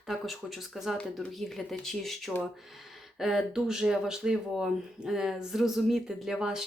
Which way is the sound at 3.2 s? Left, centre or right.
Centre.